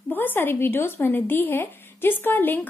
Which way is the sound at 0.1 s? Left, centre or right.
Left.